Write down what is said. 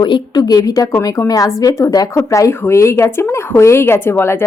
একটু গ্রেভিটা কমে কমে আসবে। তো দেখো প্রায় হয়েই গেছে, মানে হয়েই গেছে বলা যায়।